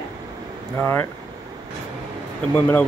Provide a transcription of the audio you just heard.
All right. The women over.